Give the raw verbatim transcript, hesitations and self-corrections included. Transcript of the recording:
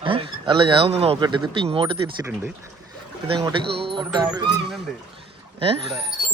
അല്ല, ഞാൻ ഒന്ന് നോക്കട്ടെ. ഇതിപ്പോ ഇങ്ങോട്ട് തിരിച്ചിട്ടുണ്ട്, ഇതെങ്ങോട്ടേക്ക്? ഏ?